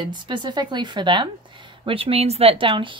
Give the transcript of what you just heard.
Specifically for them, which means that down